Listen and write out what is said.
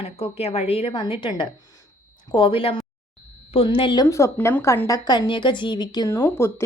അനക്കമൊക്കെ ആ വഴിയിൽ വന്നിട്ടുണ്ട്. കോവിലമ്മ പുന്നെല്ലും സ്വപ്നം കണ്ട കന്യക ജീവിക്കുന്നു.